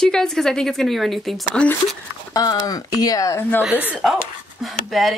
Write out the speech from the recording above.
To you guys, because I think it's gonna be my new theme song. Yeah, no, this is, oh, bad.